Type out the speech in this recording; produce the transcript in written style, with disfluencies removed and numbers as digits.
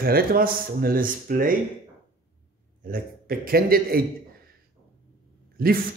Gered was en hulle is bly. Hulle beken dit uit liefde.